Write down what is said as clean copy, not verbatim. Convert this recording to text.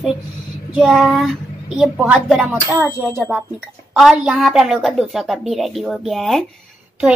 फिर जो है ये बहुत गर्म होता है और जो है जब आप निकाल, और यहाँ पे हम लोग का दूसरा कप भी रेडी हो गया है। थोड़ी।